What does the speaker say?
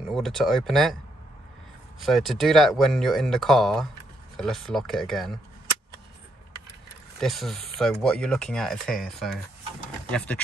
In order to open it. So to do that when you're in the car, so let's lock it again. This is, so what you're looking at is here. So you have to